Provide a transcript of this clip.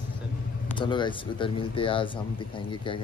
चलो गाइस उधर मिलते हैं, आज हम दिखाएंगे क्या।